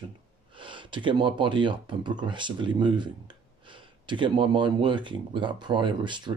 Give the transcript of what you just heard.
To get my body up and progressively moving, to get my mind working without prior restriction.